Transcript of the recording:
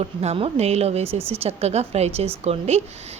నెయ్యిలో వేసేసి చక్కగా ఫ్రై చేసుకోండి.